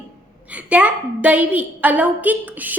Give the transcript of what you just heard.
त्या दैवी अलौकिक.